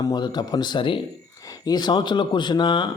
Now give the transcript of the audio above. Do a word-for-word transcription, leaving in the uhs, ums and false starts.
నమోదు తప్పనిసరి. ఈ సంవత్సరంలో కురిసిన.